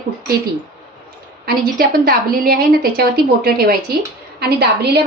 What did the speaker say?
फुटते ती. आणि जिथे आपण दाबलेली आहे ना त्याच्यावरती बोटं ठेवायची आणि दाबलेल्या.